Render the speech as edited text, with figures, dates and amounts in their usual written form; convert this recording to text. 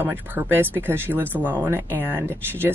Much purpose because she lives alone and she just